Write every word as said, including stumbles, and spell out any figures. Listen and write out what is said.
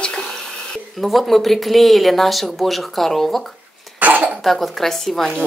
Ну вот мы приклеили наших божьих коровок. Так вот красиво они.